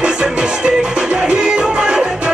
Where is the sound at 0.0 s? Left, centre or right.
Centre.